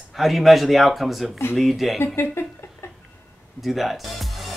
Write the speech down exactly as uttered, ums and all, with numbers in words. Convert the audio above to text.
How do you measure the outcomes of leading? Do that.